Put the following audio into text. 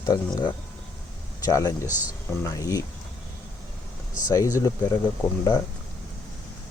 ఖచ్చితంగా ఛాలెంజెస్ ఉన్నాయి. సైజులు పెరగకుండా.